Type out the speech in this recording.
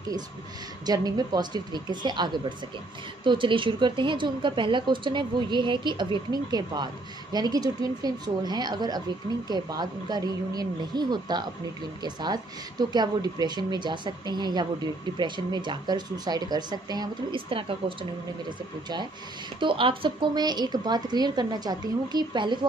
इस जर्नी में पॉजिटिव तरीके से आगे बढ़ सकें। तो चलिए शुरू करते हैं। जो उनका पहला क्वेश्चन है वो ये है कि अवेकनिंग के बाद, यानी कि जो twin flame soul हैं, अगर अवेकनिंग के बाद उनका रीयूनियन नहीं होता अपनी ट्विन के साथ, तो क्या वो डिप्रेशन में जा सकते हैं या वो डिप्रेशन में जाकर सुसाइड कर सकते हैं? मतलब इस तरह का क्वेश्चन उन्होंने मेरे से पूछा है। तो आप सबको मैं एक बात क्लियर करना चाहती हूँ कि पहले तो